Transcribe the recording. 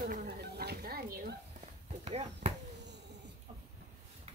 Well done, you. Good girl.